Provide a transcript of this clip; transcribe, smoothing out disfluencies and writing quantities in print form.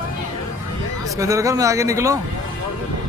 इसको इधर कर, मैं आगे निकलूं।